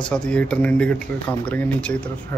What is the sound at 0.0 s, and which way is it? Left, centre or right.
Speech, centre.